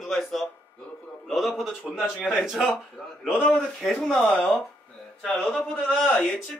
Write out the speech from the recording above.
누가 했어? 러더포드. 러더포드 존나 중요하다 했죠? 러더포드 계속 나와요. 네. 자, 러더포드가 예측.